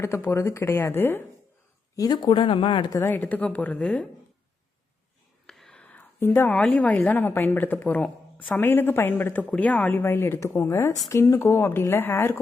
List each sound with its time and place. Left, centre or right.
0.0 s speech: left
2.0 s speech: left
3.0 s a woman's voice: left
5.5 s whispering: centre
6.1 s a woman's voice: left